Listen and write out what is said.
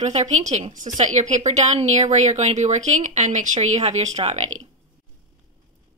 With our painting. So set your paper down near where you're going to be working and make sure you have your straw ready.